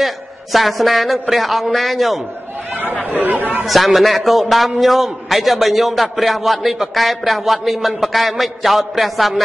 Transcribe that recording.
សាសនានឹងព្រះអង្គណាញោម? សមណៈគោតមញោម។ ហើយចុះបើញោមថាព្រះវត្តនេះប្រកែ ព្រះវត្តនេះមិនប្រកែ មិនចោតព្រះសមណៈ។